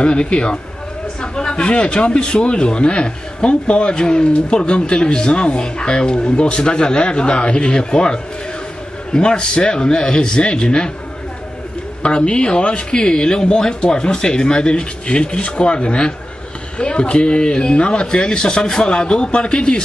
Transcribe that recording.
Tá vendo aqui, ó? Gente, é um absurdo, né? Como pode um programa de televisão, igual Cidade Alerta da Rede Record, o Marcelo, né, Rezende, né? Para mim, eu acho que ele é um bom repórter, não sei, mas tem gente que discorda, né? Porque na matéria ele só sabe falar do paraquedista.